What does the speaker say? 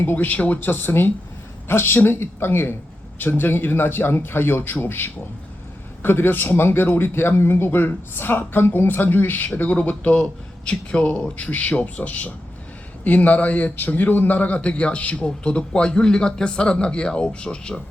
대한민국에 세워졌으니 다시는 이 땅에 전쟁이 일어나지 않게 하여 주옵시고 그들의 소망대로 우리 대한민국을 사악한 공산주의 세력으로부터 지켜 주시옵소서. 이 나라의 정의로운 나라가 되게 하시고 도덕과 윤리가 되살아나게 하옵소서.